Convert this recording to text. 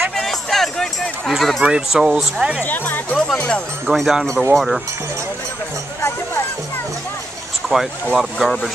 These are the brave souls going down into the water. There's quite a lot of garbage.